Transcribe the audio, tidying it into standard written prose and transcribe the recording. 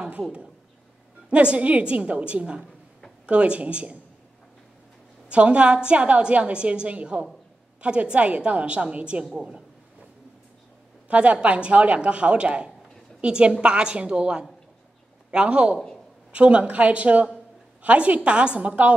铺的，那是日进斗金啊！各位浅显，从她嫁到这样的先生以后，她就再也道场上没见过了。她在板桥两个豪宅，一间8000多万，然后出门开车，还去打什么高。